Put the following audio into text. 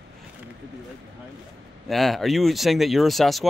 It could be right behind you. Yeah. Are you saying that you're a Sasquatch?